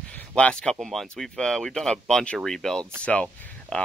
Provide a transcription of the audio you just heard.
Last couple months, we've done a bunch of rebuilds, so.